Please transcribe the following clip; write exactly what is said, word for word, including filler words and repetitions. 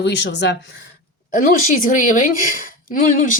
Вийшов за нуль цілих шість десятих гривень. нуль цілих шість.